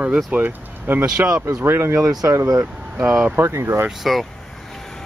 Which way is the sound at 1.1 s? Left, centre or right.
Centre.